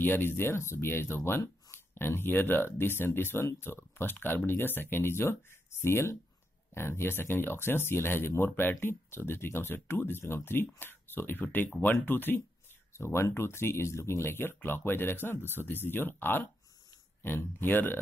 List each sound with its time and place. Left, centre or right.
0.0 s speech: left